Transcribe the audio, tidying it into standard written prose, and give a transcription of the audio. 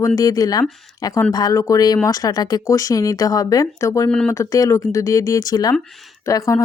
দিয়ে দিলাম। এখন ভালো করে এই মশলাটাকে কষিয়ে নিতে হবে। তো পরিমাণ মতো তেলও কিন্তু দিয়ে দিয়েছিলাম। তো এখন।